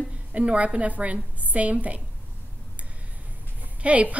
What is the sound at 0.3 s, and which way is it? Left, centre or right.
A woman's voice, right.